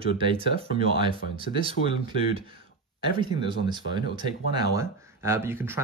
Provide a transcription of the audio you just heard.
Your data from your iPhone. So this will include everything that was on this phone. It will take 1 hour, but you can